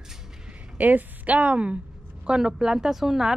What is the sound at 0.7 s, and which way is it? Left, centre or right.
Speech, right.